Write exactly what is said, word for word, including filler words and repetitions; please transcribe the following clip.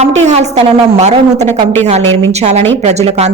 Committee hall స్థలంలో మరో నూతన కమిటీ హాల్ నిర్మించాలని, ప్రజలకు.